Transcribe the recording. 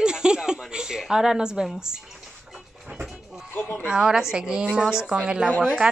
Ahora nos vemos. Ahora seguimos con el aguacate.